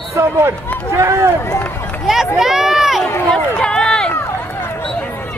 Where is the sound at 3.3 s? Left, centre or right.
Centre.